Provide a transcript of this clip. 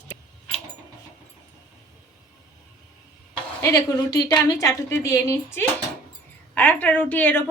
এই দেখুন রুটিটা আমি চাটুতে দিয়ে নিচ্ছি। আর একটা রুটি এর।